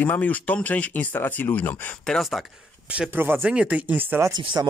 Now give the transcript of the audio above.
Mamy już tą część instalacji luźną. Teraz tak, przeprowadzenie tej instalacji w samochodzie.